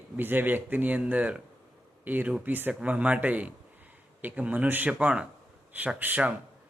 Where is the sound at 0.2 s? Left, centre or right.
Right.